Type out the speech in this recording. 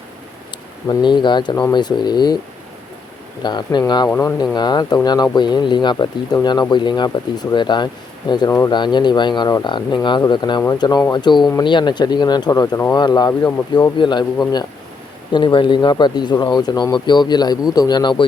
မနေ့ကကျွန်တော်မိတ်ဆွေတွေဒါ25ပေါ့နော်25 3ညနောက်ပိတ်ရင်45ပတ်တီ3ညနောက်ပိတ်45ပတ်တီဆိုတဲ့အတိုင်းကျွန်တော်တို့ဒါညနေပိုင်းကတော့ဒါ25ဆိုတဲ့ဂဏန်းပေါ့။ကျွန်တော်အကျိုးမနေ့ကနှစ်ချက်တီးဂဏန်းထွက်တော့ကျွန်တော်ကလာပြီးတော့မပြောပြလိုက်ဘူးခင်ဗျ။ညနေပိုင်း45ပတ်တီဆိုတော့ကျွန်တော်မပြောပြလိုက်ဘူး။3ညနောက်ပိတ်။